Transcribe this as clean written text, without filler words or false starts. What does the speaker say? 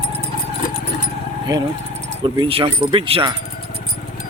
Ayan oh. Probinsyang probinsya.